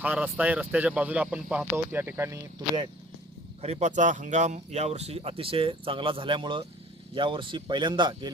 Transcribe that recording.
हा रस्ता आहे, रस्त्याच्या बाजूला आपण पाहत आहोत या ठिकाणी तुरी आहे. खरीपाचा हंगाम यावर्षी अतिशय चांगला झाल्यामुळं यावर्षी पहिल्यांदा गेल्या.